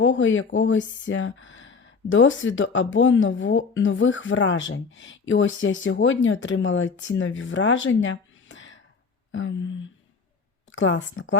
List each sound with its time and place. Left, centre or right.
0.0 s speech: left